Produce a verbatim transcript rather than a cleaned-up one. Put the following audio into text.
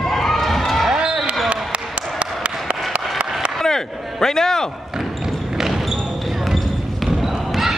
There you go. Right now.